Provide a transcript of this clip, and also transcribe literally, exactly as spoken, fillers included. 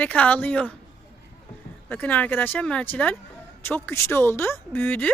Bebek ağlıyor. Bakın arkadaşlar, Mert Celal çok güçlü oldu. Büyüdü.